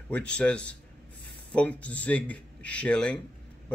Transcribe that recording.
Which says Fünfzig Schilling.